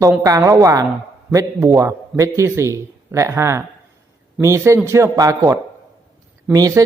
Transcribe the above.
ตรงกลางระหว่างเม็ดบัวเม็ดที่4และ5มีเส้นเชื่อมปรากฏ มีเส้น